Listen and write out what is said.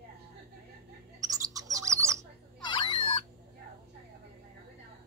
Yeah. Well, we'll try some of it later. Yeah, we'll try some of it later without.